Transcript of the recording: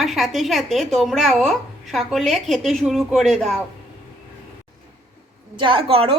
সাথে সাথে তোমরাও সকলে খেতে শুরু করে দাও। যা গরম।